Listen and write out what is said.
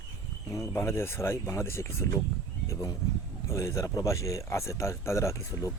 বাংলাদেশে ছড়ায়। বাংলাদেশে কিছু লোক এবং ওই যারা প্রবাসী আছে তারা কিছু লোক।